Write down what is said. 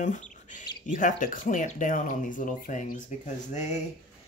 You have to clamp down on these little things because they